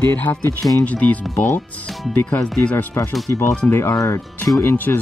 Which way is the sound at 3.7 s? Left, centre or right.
Left.